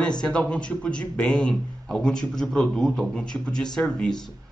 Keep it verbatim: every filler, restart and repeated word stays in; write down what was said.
Fornecendo algum tipo de bem, algum tipo de produto, algum tipo de serviço.